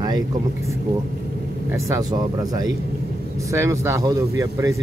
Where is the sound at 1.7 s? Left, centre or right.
Centre.